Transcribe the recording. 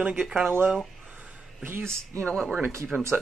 Gonna get kind of low. But he's, you know what, we're gonna keep him set.